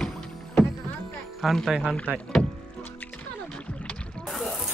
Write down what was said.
反対反対。